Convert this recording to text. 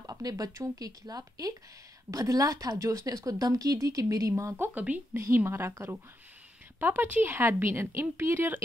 अपने बच्चों के खिलाफ एक बदला था जो उसने उसको धमकी दी कि मेरी माँ को कभी नहीं मारा करो। Papachi had been an imperial